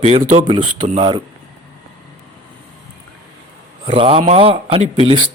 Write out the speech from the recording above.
పేరుతో పిలుస్తున్నారు. రామ అని.